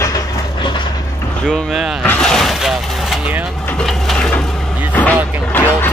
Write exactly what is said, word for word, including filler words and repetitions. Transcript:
Zoom in on that motherfucker. See him? He's fucking guilty.